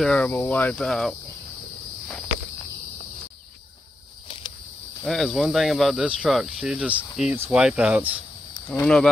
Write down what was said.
Terrible wipeout. That is one thing about this truck. She just eats wipeouts. I don't know about